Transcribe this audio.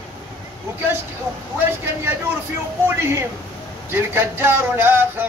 ويش كان يدور في عقولهم؟ تلك الدار الآخرة.